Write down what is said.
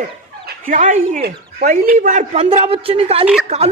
क्या ये पहली बार 15 बच्चे निकाली कालू।